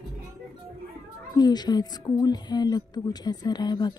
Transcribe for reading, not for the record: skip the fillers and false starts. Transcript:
ये शायद स्कूल है, लग तो कुछ ऐसा रहा है, बाकी।